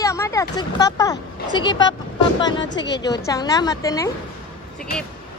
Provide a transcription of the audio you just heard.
いや、まだ次パパ。次パパの次、りょうちゃんな、待ってね。次。